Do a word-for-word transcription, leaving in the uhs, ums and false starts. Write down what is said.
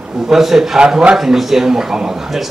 ऊपर से ठाठ वाठ, नीचे है मोकामा घाट।